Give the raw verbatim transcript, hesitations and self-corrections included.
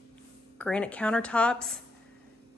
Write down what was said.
Granite countertops.